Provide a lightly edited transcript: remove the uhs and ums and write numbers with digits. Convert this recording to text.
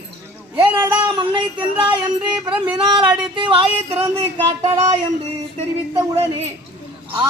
ஏனடா மண்ணை தின்றா என்று பிரம்பினால் அடித்து வாயை திறந்து காட்டடா என்று தெரிவித்த உடனே.